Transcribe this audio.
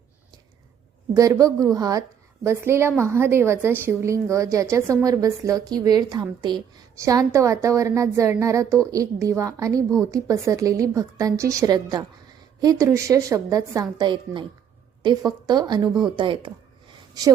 गर्भगृहात बसलेला महादेवाचा शिवलिंग, ज्याच्यासमोर बसलं की वेळ थांबते. शांत वातावरणात जळणारा तो एक दिवा आणि भोवती पसरलेली भक्तांची श्रद्धा, हे दृश्य शब्दात सांगता येत नाही, ते फक्त अनुभवता येतं.